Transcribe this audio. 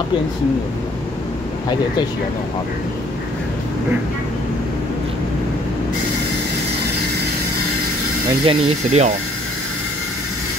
边新闻，台铁最喜欢那种花边。2016。